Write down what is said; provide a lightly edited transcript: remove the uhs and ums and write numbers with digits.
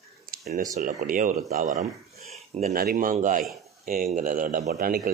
என்று சொல்லக்கூடிய ஒரு தாவரம். இந்த நரிமாங்காய்ங்கிறதோட பொட்டானிக்கல்.